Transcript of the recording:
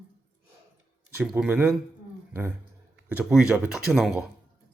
지금 보면은 네, 그죠, 보이죠? 앞에 툭 튀어나온 거.